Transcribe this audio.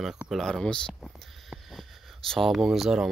Mana ko'kalarimiz. Sog' bo'lingizlar.